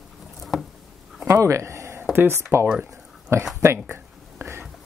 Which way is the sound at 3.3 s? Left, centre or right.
Right.